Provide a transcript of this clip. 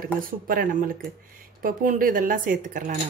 சூப்பராக நம்மளுக்கு. இப்போ பூண்டு இதெல்லாம் சேர்த்துக்கலாம்.